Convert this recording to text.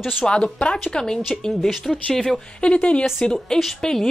Amaldiçoado praticamente indestrutível, ele teria sido expelido.